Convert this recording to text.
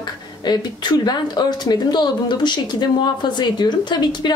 Bir tülbent örtmedim. Dolabımda bu şekilde muhafaza ediyorum. Tabii ki biraz